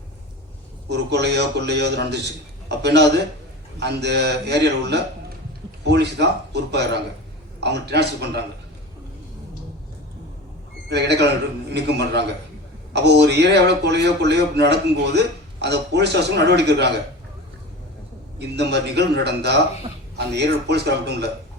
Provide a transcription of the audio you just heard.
ஒரு கொலையோ கொள்ளையோ அது நடந்துச்சு. அப்போ என்ன ஆகுது? அந்த ஏரியாவில் உள்ள போலீஸ் தான் பொறுப்பாயிடுறாங்க. அவங்க ட்ரான்ஸ்ஃபர் பண்ணுறாங்க, இல்லை இடைக்கால நீக்கம் பண்ணுறாங்க. அப்போ ஒரு ஏரியாவில் கொலையோ கொள்ளையோ அப்படி நடக்கும்போது அந்த போலீஸ் ஸ்டேஷன் நடவடிக்கை எடுக்கிறாங்க. இந்த மாதிரி நிகழ்வு நடந்தால் அந்த ஏரியாவில் போலீஸ்காரன் மட்டும் இல்லை.